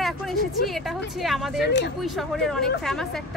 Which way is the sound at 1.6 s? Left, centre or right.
Left.